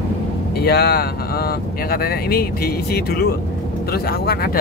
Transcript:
Iya, heeh. Yang katanya ini diisi dulu. Terus aku kan ada.